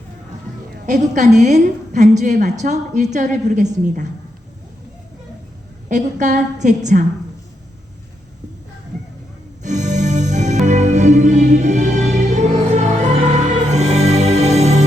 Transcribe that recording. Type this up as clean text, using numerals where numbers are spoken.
애국가는 반주에 맞춰 1절을 부르겠습니다. 애국가 제창.